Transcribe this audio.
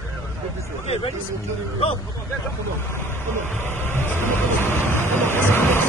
Okay, ready? Go.